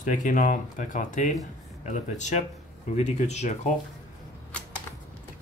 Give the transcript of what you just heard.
Që e kena pe katel edhe pe qep, nuk e di këtë që e ka.